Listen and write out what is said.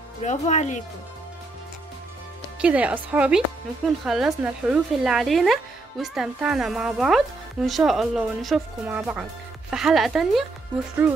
برافو عليكم. كده يا أصحابي نكون خلصنا الحروف اللي علينا واستمتعنا مع بعض، وإن شاء الله نشوفكم مع بعض في حلقة تانية وحروف.